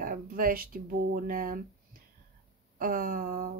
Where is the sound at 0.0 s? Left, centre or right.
Right.